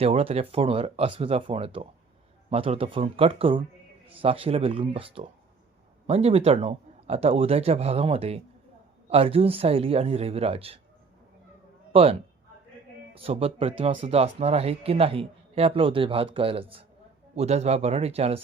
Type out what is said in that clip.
तेवढा त्याच्या फोनवर अस्मिता फोन येतो. मात्र तो फोन कट करून साक्षीला बिलगून बसतो. म्हणजे मित्रांनो, आता उद्याच्या भागामध्ये अर्जुन, सायली आणि रविराज, पण सोबत प्रतिमासुद्धा असणार आहे की नाही हे आपल्या उद्याच्या भागात कळेलच. उद्याच भाग बघण्यासाठी चॅनल.